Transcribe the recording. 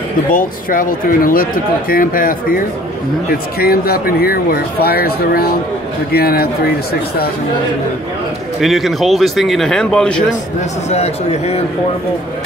The bolts travel through an elliptical cam path here. It's cammed up in here where it fires the round, again at 3,000 to 6,000 rounds a minute. And you can hold this thing in a hand while you're shooting? This is actually a hand portable.